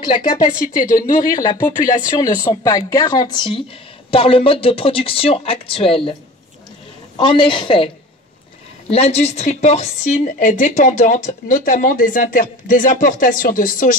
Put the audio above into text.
La capacité de nourrir la population ne sont pas garanties par le mode de production actuel. En effet, l'industrie porcine est dépendante notamment des importations de soja.